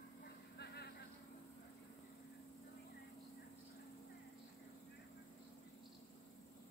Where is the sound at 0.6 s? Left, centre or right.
Left.